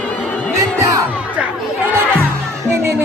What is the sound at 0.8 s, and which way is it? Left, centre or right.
Crowd, right.